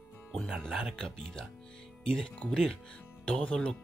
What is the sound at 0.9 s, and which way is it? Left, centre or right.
Speech, centre.